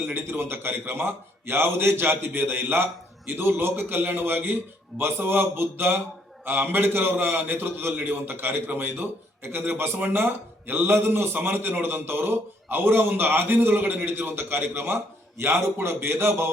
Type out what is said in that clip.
ನಡೀತಿರುವಂತ ಕಾರ್ಯಕ್ರಮ. ಯಾವುದೇ ಜಾತಿ ಭೇದ ಇಲ್ಲ. ಇದು ಲೋಕ ಕಲ್ಯಾಣವಾಗಿ ಬಸವ, ಬುದ್ಧ, ಅಂಬೇಡ್ಕರ್ ಅವರ ನೇತೃತ್ವದಲ್ಲಿ ನಡೆಯುವಂತ ಕಾರ್ಯಕ್ರಮ ಇದು. ಯಾಕಂದ್ರೆ ಬಸವಣ್ಣ ಎಲ್ಲದನ್ನು ಸಮಾನತೆ ನೋಡಿದಂಥವ್ರು. ಅವರ ಒಂದು ಆಧೀನದೊಳಗಡೆ ನಡೀತಿರುವಂತ ಕಾರ್ಯಕ್ರಮ. ಯಾರು ಕೂಡ ಭೇದ ಭಾವ.